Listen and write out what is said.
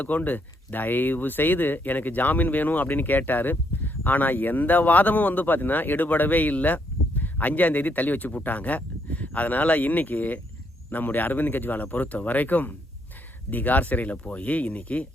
கொண்டு தயவு செய்து எனக்கு ஜாமீன் வேணும் அப்படின்னு கேட்டார். ஆனால் எந்த வாதமும் வந்து பார்த்தீங்கன்னா எடுபடவே இல்லை. 5ஆம் தேதி தள்ளி வச்சு போட்டாங்க. அதனால் இன்றைக்கி நம்முடைய அரவிந்த் கெஜ்ரிவாலை பொறுத்த வரைக்கும் திகார் சிறையில் போய் இன்றைக்கி